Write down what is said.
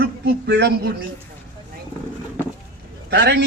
பிழம்பு நீ. தரணி.